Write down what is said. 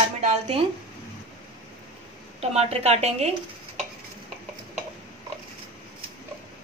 में डालते हैं। टमाटर काटेंगे।